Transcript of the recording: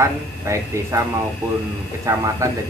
Baik desa maupun kecamatan dan